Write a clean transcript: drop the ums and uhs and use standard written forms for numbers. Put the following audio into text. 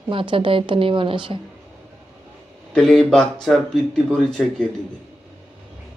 বাচ্চার দায়িত্ব নিব না সে। তাহলে এই বাচ্চার পিতৃ পরিচয় কে দিবে?